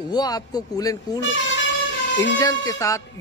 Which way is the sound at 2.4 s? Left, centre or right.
Centre.